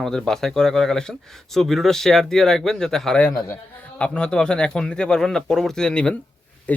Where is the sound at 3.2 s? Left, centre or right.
Left.